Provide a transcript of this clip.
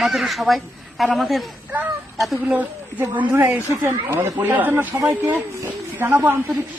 আমাদের সবাই আর আমাদের এতগুলো যে বন্ধুরা এসেছেন, তার জন্য সবাইকে জানাবো আন্তরিক।